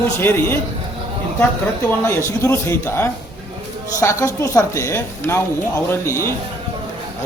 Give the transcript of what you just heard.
ಸೇರಿ ಇಂಥ ಕೃತ್ಯವನ್ನು ಎಸಗಿದರೂ ಸಹಿತ ಸಾಕಷ್ಟು ಸರ್ತೆ ನಾವು ಅವರಲ್ಲಿ.